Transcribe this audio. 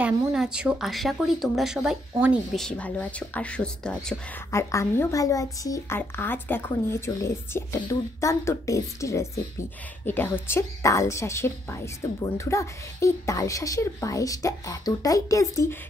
কেমন আছো? আশা করি তোমরা সবাই অনেক বেশি ভালো আছো আর সুস্থ আছো, আর আমিও ভালো আছি। আর আজ দেখো নিয়ে চলে এসেছি একটা দুর্দান্ত টেস্টি রেসিপি, এটা হচ্ছে তালশাঁসের পায়েস। তো বন্ধুরা, এই তালশাঁসের পায়েসটা এতটাই টেস্টি।